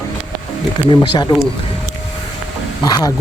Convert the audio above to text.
Hindi kami masyadong mahagod.